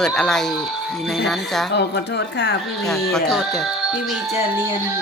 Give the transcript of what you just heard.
ดอะไรอยู่ในนั้นจ๊ะ โอ้ขอโทษค่ะพี่วี จ้ะขอโทษจ้ะ พี่วีจะเรียน